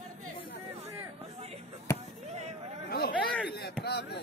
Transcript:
Μπράβο.